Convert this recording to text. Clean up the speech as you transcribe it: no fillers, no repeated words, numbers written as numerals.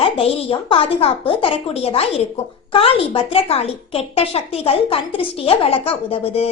தைரியம், பாதுகாப்பு தரக்கூடியதா இருக்கும். காளி பத்ரகாளி கெட்ட சக்திகள் கண் திருஷ்டிய விளக்க உதவுது.